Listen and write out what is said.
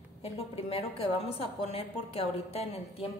Es lo primero que vamos a poner porque ahorita en el tiempo